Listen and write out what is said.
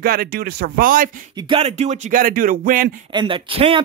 Got to do to survive. You got to do what you got to do to win. And the champ.